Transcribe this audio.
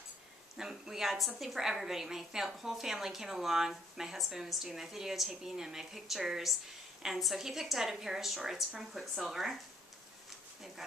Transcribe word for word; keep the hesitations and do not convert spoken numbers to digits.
Then we got something for everybody. My fa- whole family came along. My husband was doing my videotaping and my pictures, and so he picked out a pair of shorts from Quiksilver. They've got